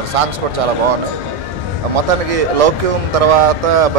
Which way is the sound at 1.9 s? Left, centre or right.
Right.